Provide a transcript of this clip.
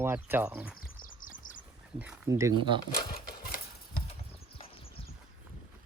งัวจ่อง ดึงออก